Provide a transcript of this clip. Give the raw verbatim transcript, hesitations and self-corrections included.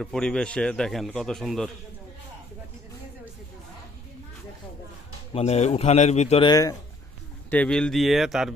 পরিবেশে দেখেন কত সুন্দর, মানে উঠানের ভিতরে টেবিল দিয়ে তার।